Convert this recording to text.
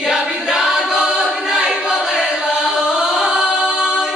Ja bi dragog najvolela.